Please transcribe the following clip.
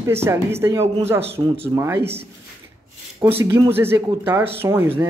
Especialista em alguns assuntos, mas conseguimos executar sonhos, né?